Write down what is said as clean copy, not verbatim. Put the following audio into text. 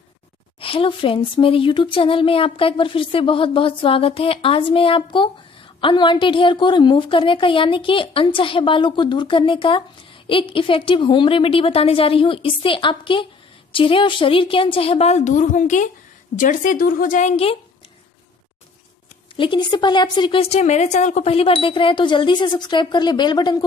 Hello friends, मेरे YouTube channel में आपका एक बार फिर से बहुत बहुत स्वागत है। आज मैं आपको अनवांटेड हेयर को रिमूव करने का यानी कि अनचाहे बालों को दूर करने का एक effective home remedy बताने जा रही हूँ। इससे आपके चेहरे और शरीर के अनचाहे बाल दूर होंगे, जड़ से दूर हो जाएंगे। लेकिन इससे पहले आपसे रिक्वेस्ट है, मेरे चैनल को पहली बार देख रहे हैं तो जल्दी से सब्सक्राइब कर ले, बेल बटन को।